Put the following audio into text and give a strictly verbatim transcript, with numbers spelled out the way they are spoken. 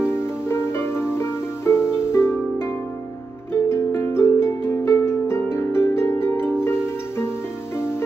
(no speech)